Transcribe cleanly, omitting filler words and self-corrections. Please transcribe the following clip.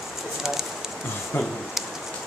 It's not.